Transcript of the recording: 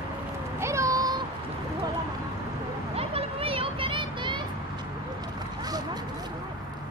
Hej då! Jag kollar på mig, jag åker ut nu!